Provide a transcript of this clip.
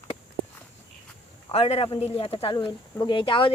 Order आपण दिली, आता चालू होईल. बघूया, इथे आवाज.